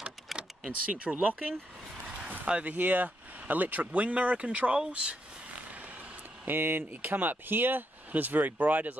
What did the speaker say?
and central locking. Over here, electric wing mirror controls. And you come up here, it is very bright as